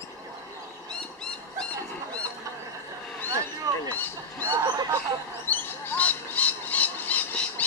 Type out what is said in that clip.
That's brilliant.